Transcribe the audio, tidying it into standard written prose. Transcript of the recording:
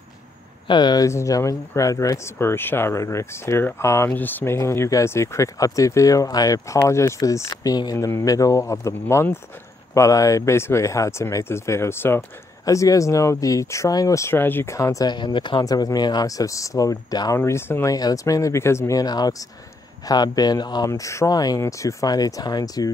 Hello, ladies and gentlemen, RadRex or Shadow RedRex here. I'm just making you guys a quick update video. I apologize for this being in the middle of the month, but I basically had to make this video. So, as you guys know, the Triangle Strategy content and the content with me and Alex have slowed down recently, and it's mainly because me and Alex have been trying to find a time to